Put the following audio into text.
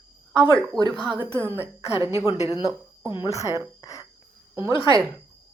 അവൾ ഒരു ഭാഗത്ത് നിന്ന് കരഞ്ഞുകൊണ്ടിരുന്നു. ഉമ്മുൽ ഖൈർ, ഉമ്മുൽ ഖൈർ.